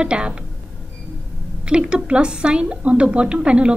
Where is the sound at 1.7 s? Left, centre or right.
Centre.